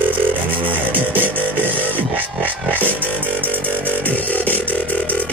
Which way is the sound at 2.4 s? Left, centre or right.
Right.